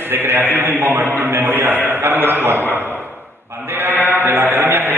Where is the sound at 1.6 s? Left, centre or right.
Right.